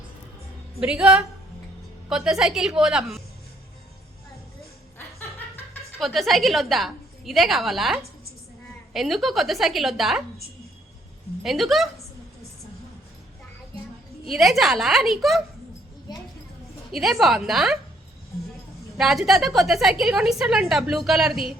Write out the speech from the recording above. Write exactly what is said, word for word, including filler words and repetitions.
బ్రిగో, కొత్త సైకిల్ పోదాం. కొత్త సైకిల్ వద్దా? ఇదే కావాలా? ఎందుకు కొత్త సైకిల్ వద్దా? ఎందుకు? ఇదే చాలా నీకు? ఇదే బాగుందా? రాజు తాత కొత్త సైకిల్ కొనిస్తాడంట, బ్లూ కలర్ది.